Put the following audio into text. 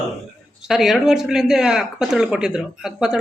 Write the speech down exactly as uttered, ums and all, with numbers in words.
Sir, ಎರಡು ವರ್ಷಗಳ ಹಿಂದೆ ಹಕ್ಕುಪತ್ರಗಳು ಕೊಟ್ಟಿದ್ದರು, ಹಕ್ಕುಪತ್ರ.